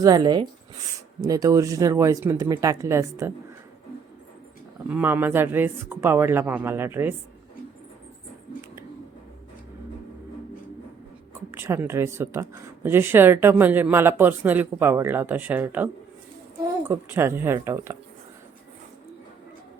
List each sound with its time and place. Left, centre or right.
0.0 s speech: centre
4.9 s speech: centre
11.5 s speech: centre